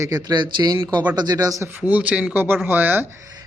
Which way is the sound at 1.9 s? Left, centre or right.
Centre.